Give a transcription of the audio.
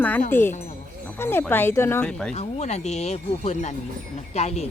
หมานติ ท่านได้ไปตัวเนาะ เคยไป เอานั่นเด้ผู้เพิ่นนั่นจ่ายเลข